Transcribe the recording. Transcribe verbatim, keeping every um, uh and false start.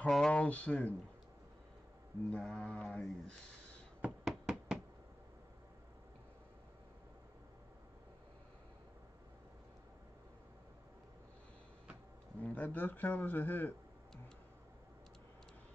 Carlson. Nice. That does count as a hit.